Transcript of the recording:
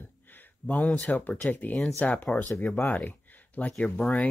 Bones help protect the inside parts of your body, like your brain.